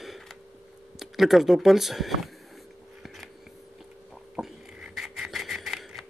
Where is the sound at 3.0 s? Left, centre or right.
Centre.